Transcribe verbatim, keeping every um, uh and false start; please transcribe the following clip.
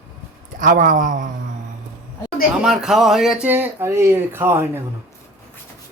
আমার খাওয়া হয়ে গেছে, আর এই খাওয়া হয়নি এখনো।